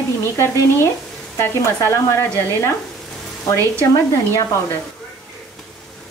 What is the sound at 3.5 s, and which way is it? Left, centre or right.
Frying, left.